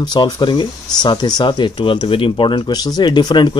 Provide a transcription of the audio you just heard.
Solve करेंगे। साथ ही साथ ये 12th very important question है, ये डिफरेंट।